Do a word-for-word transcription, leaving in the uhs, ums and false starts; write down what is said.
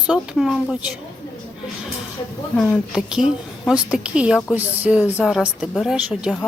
Мабуть. Такі, ось такі якось зараз ти береш, одягаєш.